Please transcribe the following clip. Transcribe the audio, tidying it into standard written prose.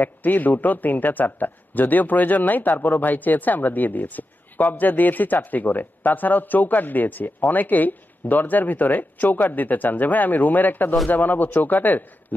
একটি, দুটো, তিনটা, চারটা। যদিও প্রয়োজন নাই, তারপরও ভাই চেয়েছে, আমরা দিয়ে দিয়েছি। কবজা দিয়েছি 4টি করে। তাছাড়াও চৌকাঠ দিয়েছি। অনেকেই দরজার ভিতরে চৌকাঠ দিতে চান যে ভাই আমি রুমের একটা দরজা বানাবো চৌকাঠের।